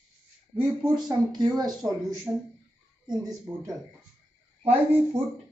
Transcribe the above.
We put some KOH solution in this bottle. Why we put?